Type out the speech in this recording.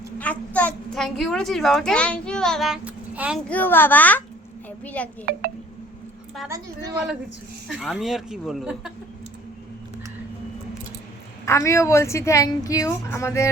এত। Thank you বলেছিস বাবাকে? Thank you বাবা, thank you বাবা, হেভি লাগছে বাবা। তুমি বলো কিছু। আমি আর কি বলবো? আমিও বলছি thank you আমাদের।